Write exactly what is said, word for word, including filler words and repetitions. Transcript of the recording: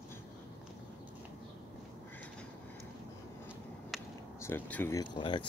It's a two vehicle accident.